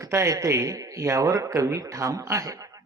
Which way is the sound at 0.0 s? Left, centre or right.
Right.